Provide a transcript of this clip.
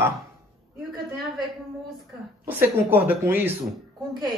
E o que tem a ver com música? Você concorda com isso? Com o quê?